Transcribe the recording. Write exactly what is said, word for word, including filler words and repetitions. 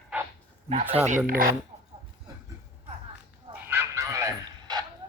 ธรรมชาติล้วนๆ